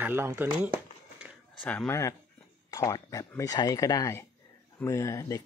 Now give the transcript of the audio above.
ฐานรองตัวนี้ สามารถ ถอดแบบไม่ใช้ก็ได้ เมื่อเด็ก